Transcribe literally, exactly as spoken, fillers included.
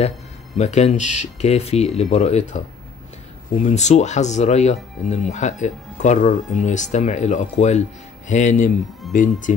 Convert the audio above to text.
ما كانش كافي لبراءتها. ومن سوء حظ ريا إن المحقق قرر إنه يستمع إلى أقوال هانم بنت.